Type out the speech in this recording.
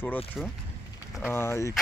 చూడొచ్చు. ఈ.